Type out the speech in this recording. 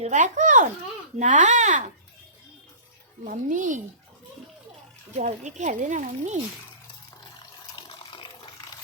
খেলবা এখন? না মাম্মি, জল দিয়ে খেলে না মাম্মি।